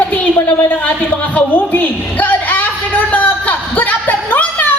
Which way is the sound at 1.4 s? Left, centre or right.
Left.